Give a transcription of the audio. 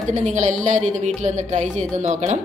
അതിന് നിങ്ങളെല്ലാവരും ഇത് വീട്ടിലൊന്ന് ട്രൈ ചെയ്ത് നോക്കണം.